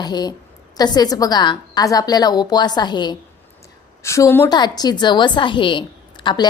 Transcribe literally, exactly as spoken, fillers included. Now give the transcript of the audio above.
आहे. तसेच बघा, आज आपल्याला उपवास आहे, शिवमूठ आजची जवस आहे आपल्या.